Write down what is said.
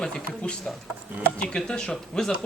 Тільки пуста. І тільки те, що ви.